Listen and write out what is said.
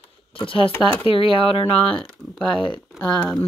to test that theory out or not, but